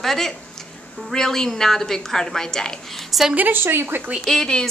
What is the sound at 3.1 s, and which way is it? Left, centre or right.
Speech, centre.